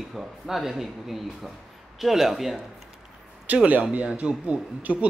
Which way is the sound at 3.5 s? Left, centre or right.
Right.